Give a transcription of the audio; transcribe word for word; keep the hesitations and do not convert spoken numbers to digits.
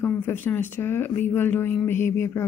Fifth semester, we were doing behavior.